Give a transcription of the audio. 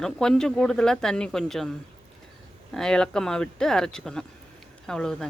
கொஞ்சம் கூடுதலாக தண்ணி கொஞ்சம் இலக்கமாக விட்டு அரைச்சிக்கணும். அவ்வளவுதாங்க.